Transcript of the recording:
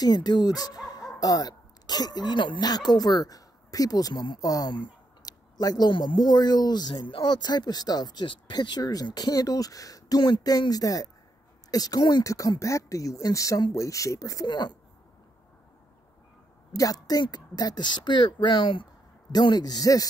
Seeing dudes, you know, knock over people's, like little memorials and all type of stuff, just pictures and candles, doing things that it's going to come back to you in some way, shape, or form. Y'all think that the spirit realm don't exist.